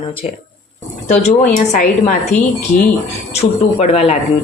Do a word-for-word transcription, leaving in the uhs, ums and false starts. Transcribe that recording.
છે. તો જો, અહીંયા સાઈડમાંથી ઘી છૂટું પડવા લાગ્યું.